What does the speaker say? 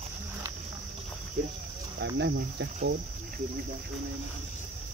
តែម្នេះមកចាស់កូន គឺបងប្អូនឯង។